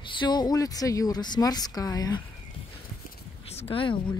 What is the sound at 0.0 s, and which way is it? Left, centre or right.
Speech, centre.